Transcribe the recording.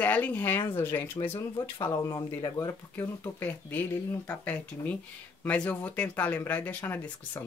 Selling Hanzel, gente, mas eu não vou te falar o nome dele agora porque eu não tô perto dele, ele não tá perto de mim, mas eu vou tentar lembrar e deixar na descrição.